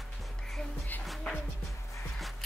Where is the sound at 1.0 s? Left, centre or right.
Centre.